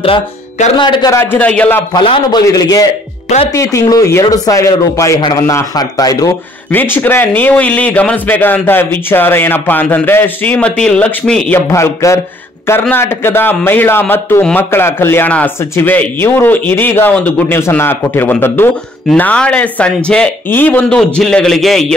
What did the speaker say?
ಕರ್ನಾಟಕ ರಾಜ್ಯದ ಎಲ್ಲ ಫಲಾನುಭವಿಗಳಿಗೆ ಪ್ರತಿ ತಿಂಗಳು 2000 ರೂಪಾಯಿ ಹಣವನ್ನ ಹಾಕ್ತಾ ಇದ್ರು. ವೀಕ್ಷಕರೇ, ನೀವು ಇಲ್ಲಿ ಗಮನಿಸಬೇಕಾದಂತಹ ವಿಚಾರ ಏನಪ್ಪಾ ಅಂತಂದ್ರೆ, ಶ್ರೀಮತಿ ಲಕ್ಷ್ಮಿ ಹೆಬ್ಬಾಳ್ಕರ್ ಕರ್ನಾಟಕದ ಮಹಿಳಾ ಮತ್ತು ಮಕ್ಕಳ ಕಲ್ಯಾಣ ಸಚಿವೆ, ಇವರು ಇದೀಗ ಒಂದು ಗುಡ್ ನ್ಯೂಸ್ ಅನ್ನ ಕೊಟ್ಟಿರುವಂತದ್ದು. ನಾಳೆ ಸಂಜೆ ಈ ಒಂದು ಜಿಲ್ಲೆಗಳಿಗೆ